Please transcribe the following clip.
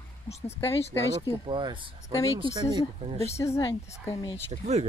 Может, на скамеечке? Народ купается. Скамейки все, да все заняты скамеечки. Так вы.